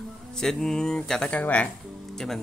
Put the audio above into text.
Xin chào tất cả các bạn. Cho mình.